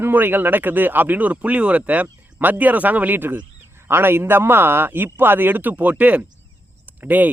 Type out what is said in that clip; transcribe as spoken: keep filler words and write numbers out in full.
வன்முறைகள் நடக்குது அப்படின்னு ஒரு புள்ளி விவரத்தை மத்திய அரசாங்கம் வெளியிட்டிருக்குது. ஆனால் இந்த அம்மா இப்போ அதை எடுத்து போட்டு, டேய்.